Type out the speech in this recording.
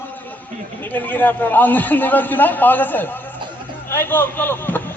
নেবেন কিনা আপনারা? আর নেবেন কিনা পাওয়া গেছে।